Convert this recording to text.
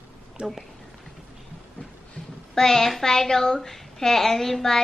Nope. But if I don't hit anybody.